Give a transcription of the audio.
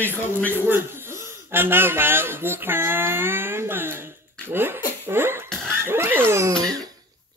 Cup and make it work. I know, right? Just calm down. Ooh, ooh, ooh.